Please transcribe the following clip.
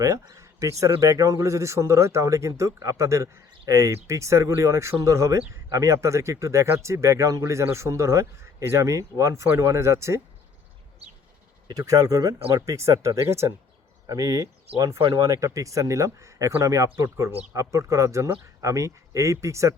ভাইয়া। পিকচারের ব্যাকগ্রাউন্ডগুলি যদি সুন্দর হয় তাহলে কিন্তু আপনাদের এই পিকচারগুলি অনেক সুন্দর হবে। আমি আপনাদেরকে একটু দেখাচ্ছি ব্যাকগ্রাউন্ডগুলি যেন সুন্দর হয়। এই যে আমি 1.1-এ যাচ্ছি, একটু খেয়াল করবেন আমার পিকচারটা দেখেছেন, আমি 1.1 একটা পিকচার নিলাম। এখন আমি আপলোড করব। আপলোড করার জন্য আমি এই পিকচার।